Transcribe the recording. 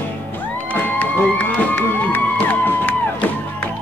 Oh, my queen.